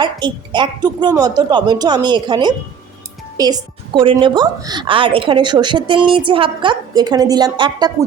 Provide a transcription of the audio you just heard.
আর এক টুকরো মতো টমেটো আমি এখানে পেস্ট করে নেব। আর এখানে সর্ষের তেল নিয়েছি হাফ কাপ, এখানে দিলাম একটা।